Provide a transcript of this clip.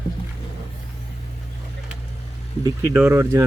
Dickey door original.